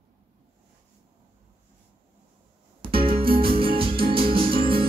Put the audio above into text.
(no speech)